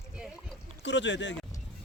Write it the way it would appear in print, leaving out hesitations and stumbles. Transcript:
끌어줘야 돼.